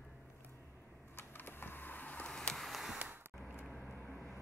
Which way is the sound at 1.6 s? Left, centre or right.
Left.